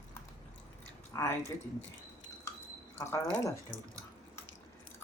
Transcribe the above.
2:30 3টে, সকালবেলা 10টায় উঠবো।